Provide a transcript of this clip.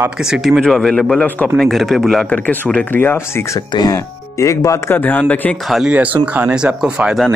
आपकी सिटी में जो अवेलेबल है उसको अपने घर पे बुला करके सूर्य क्रिया आप सीख सकते हैं। एक बात का ध्यान रखें, खाली लहसुन खाने से आपको फायदा